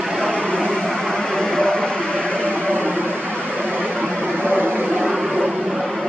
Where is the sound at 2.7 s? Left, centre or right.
Right.